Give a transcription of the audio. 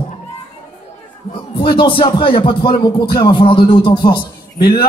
Vous pourrez danser après, il n'y a pas de problème, au contraire, il va falloir donner autant de force. Mais là,